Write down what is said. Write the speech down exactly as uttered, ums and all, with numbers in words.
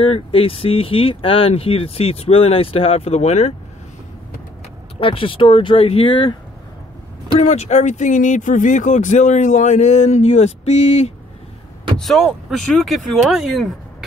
A C heat and heated seats, really nice to have for the winter. Extra storage right here. Pretty much everything you need for vehicle, auxiliary line in, U S B. So, Rashuk, if you want, you can